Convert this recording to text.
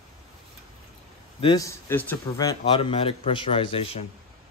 This is to prevent automatic pressurization.